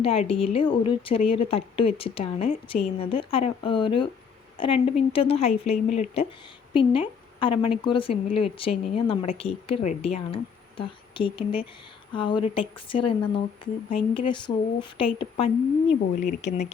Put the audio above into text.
അടിയിൽ ഒരു ചെറിയൊരു തട്ട് വെച്ചിട്ടാണ് ചെയ്യുന്നത്. ഒരു 2 മിനിറ്റ് ഒന്ന് ഹൈ ഫ്ലെയിമിലിട്ട് പിന്നെ അരമണിക്കൂർ സിമ്മിൽ വെച്ച് കഴിഞ്ഞ് കഴിഞ്ഞാൽ നമ്മുടെ കേക്ക് റെഡിയാണ്. കേക്കിന്റെ ആ ഒരു ടെക്സ്ചർ തന്നെ നോക്ക്, ഭയങ്കര സോഫ്റ്റായിട്ട് പഞ്ഞി പോലെ ഇരിക്കുന്ന.